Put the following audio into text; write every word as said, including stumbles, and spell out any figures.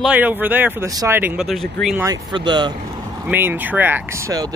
Light over there for the siding, but there's a green light for the main track, so.